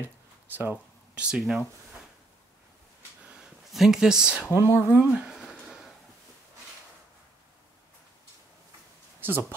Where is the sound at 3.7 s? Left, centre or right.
Centre.